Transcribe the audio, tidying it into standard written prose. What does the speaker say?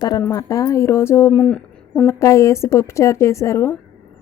అనమాట. ఈరోజు మునక్కాయ వేసి పప్పుచారు చేశారు.